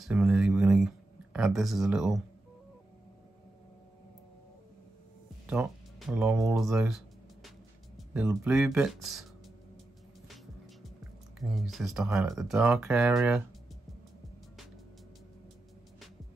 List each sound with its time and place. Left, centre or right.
0.0 s speech: centre
5.5 s speech: centre
8.1 s speech: centre
10.2 s music: centre
11.3 s speech: centre